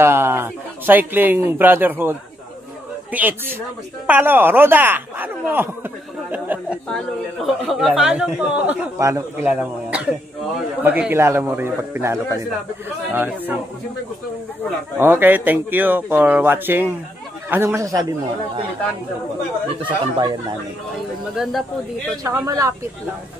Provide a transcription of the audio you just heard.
Cycling Brotherhood PH. Palo, Roda! Palo mo! Follow po. Follow po. Palo, kilala mo yan. Makikilala mo rin yung pag pinalo ka nila. Sige. Okay, thank you for watching. Anong masasabi mo dito sa tambayan namin? Ayun, maganda po dito. Tsaka malapit lang.